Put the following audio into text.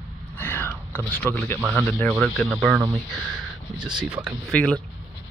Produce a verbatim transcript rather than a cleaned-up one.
I'm gonna struggle to get my hand in there without getting a burn on me. Let me just see if I can feel it.